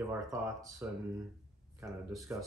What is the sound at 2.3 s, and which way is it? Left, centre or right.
Speech, centre.